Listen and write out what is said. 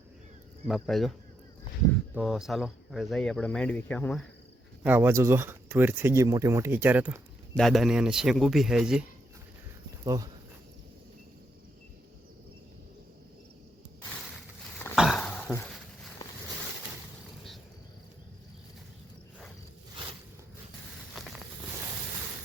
બાપા જો. તો ચાલો હવે જઈએ આપણે માંડવી ખેવામાં. આ બાજુ જો તુવેર થઈ ગઈ મોટી મોટી અત્યારે તો. દાદાને અને શેંગ ઊભી છે હજી તો.